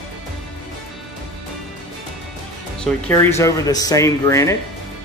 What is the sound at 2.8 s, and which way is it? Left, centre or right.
Speech, centre.